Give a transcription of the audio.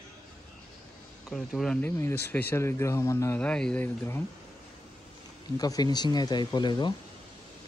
ఇక్కడ చూడండి మీరు స్పెషల్ విగ్రహం అన్న కదా, ఇదే విగ్రహం. ఇంకా ఫినిషింగ్ అయితే అయిపోలేదు.